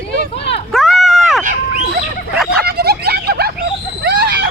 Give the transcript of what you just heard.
Go!